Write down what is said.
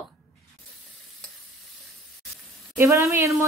এবার আমি এর মধ্যে